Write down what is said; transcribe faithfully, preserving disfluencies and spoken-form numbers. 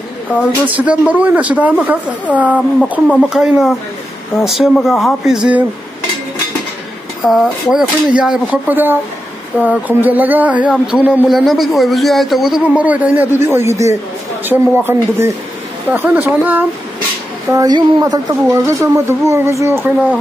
ꯑꯗꯨꯗ ꯁꯤꯗ ꯃꯔꯨꯑꯣꯏꯅ ꯁꯤꯗ ꯑꯃꯈꯛ ꯃꯈꯨꯝ ꯑꯃꯈꯛ ꯑꯩꯅ ꯁꯦꯝꯃꯒ ꯍꯥꯞꯄꯤꯁꯦ, ꯍꯣꯏ, ꯑꯩꯈꯣꯏꯅ ꯌꯥꯏꯕ ꯈꯣꯠꯄꯗ ꯈꯨꯝꯖꯤꯜꯂꯒ ꯌꯥꯝ ꯊꯨꯅ ꯃꯨꯜꯍꯟꯅꯕꯒꯤ ꯑꯣꯏꯕꯁꯨ ꯌꯥꯏ꯫ ꯇꯧꯕꯇꯕꯨ ꯃꯔꯨꯑꯣꯏꯅ ꯑꯩꯅ ꯑꯗꯨꯗꯤ ꯑꯣꯏꯈꯤꯗꯦ ꯁꯦꯝꯕ ꯋꯥꯈꯜꯗꯨꯗꯤ꯫ ꯑꯩꯈꯣꯏꯅ ꯁꯨꯃꯥꯏꯅ ꯌꯨꯝ ꯃꯊꯛꯇꯕꯨ ꯑꯣꯏꯔꯒꯁꯨ ꯑꯃꯗꯕꯨ ꯑꯣꯏꯔꯒꯁꯨ ꯑꯩꯈꯣꯏꯅ।